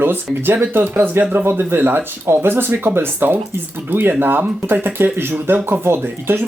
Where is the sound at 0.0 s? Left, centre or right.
Right.